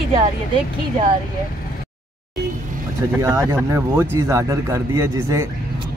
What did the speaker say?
जा रही है, देखी जा रही है। अच्छा जी, आज हमने वो चीज़ ऑर्डर कर दी है जिसे।